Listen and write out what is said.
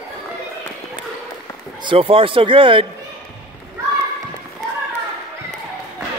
So far, so good.